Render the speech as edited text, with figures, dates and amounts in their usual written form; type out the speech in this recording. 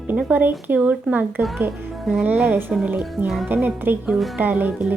പിന്നെ കുറേ ക്യൂട്ട് മഗ്ഗൊക്കെ നല്ല രസമുണ്ടല്ലേ. ഞാൻ തന്നെ എത്ര ക്യൂട്ടാല്ലേ ഇതിൽ.